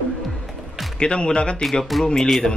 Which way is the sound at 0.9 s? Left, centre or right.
Centre.